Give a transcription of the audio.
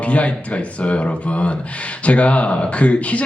비하인드가 있어요, 여러분. 제가 그 희재.